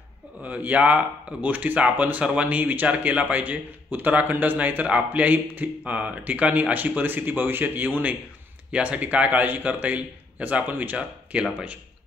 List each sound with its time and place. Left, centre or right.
0.4 s a man's voice: right